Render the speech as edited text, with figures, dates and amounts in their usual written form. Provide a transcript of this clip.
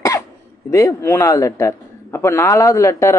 இது மூணாவது லெட்டர். அப்போ நாலாவது லெட்டர்.